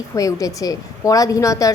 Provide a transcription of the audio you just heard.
হয়ে উঠেছে। পরাধীনতার।